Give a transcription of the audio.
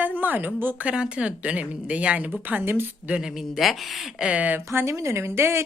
Malum bu karantina döneminde, yani bu pandemi döneminde.